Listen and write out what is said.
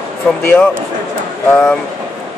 From the Ark.